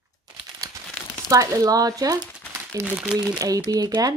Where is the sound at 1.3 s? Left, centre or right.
Right.